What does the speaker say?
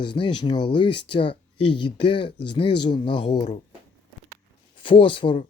З нижнього листя і йде знизу нагору. Фосфор.